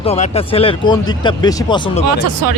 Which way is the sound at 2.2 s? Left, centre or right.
Right.